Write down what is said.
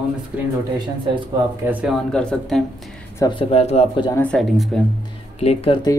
Home screen rotation है, इसको आप कैसे ऑन कर सकते हैं। सबसे पहले तो आपको जाना है सेटिंग्स पे, क्लिक करते ही।